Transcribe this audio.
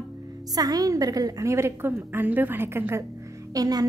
சாய் அன்பர்கள் அனைவருக்கும் அன்பு வணக்கங்கள். என்.